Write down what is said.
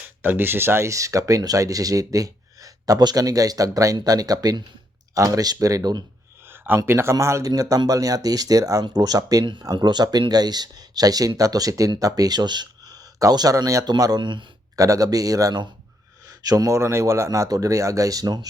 Tag 16 kapin, usay 17. Tapos kani guys, tag 30 ni kapin ang risperidone. Ang pinakamahal gid nga tambal ni Ate Esther ang clozapine. Ang clozapine guys, 60 to 70 pesos. Kausa ra na ya tumaron kada gabi ira, no. So mora na wala nato diri guys, no.